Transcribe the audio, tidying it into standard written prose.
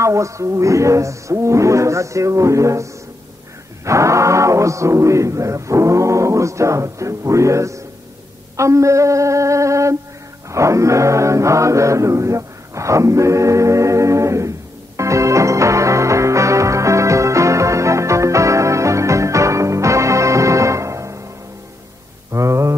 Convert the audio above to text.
Nawo suwile, vuka usithathe bo. Nawo suwile, vuka usithathe, yes. Amen. Amen, hallelujah. Amen.